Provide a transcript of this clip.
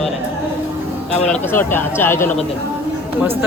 काय बोलाल, कसं वाटतं आजच्या आयोजनाबद्दल? मस्त.